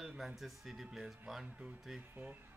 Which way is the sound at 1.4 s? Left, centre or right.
Centre.